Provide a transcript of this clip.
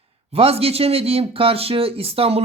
Vazgeçemediğim karşı İstanbul.